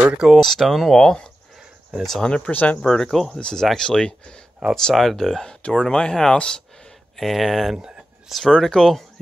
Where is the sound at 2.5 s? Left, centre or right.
Left.